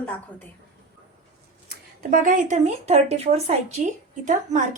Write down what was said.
दाखवते. तर बघा, इथं मी 34 साईजची इथं मार्किंग.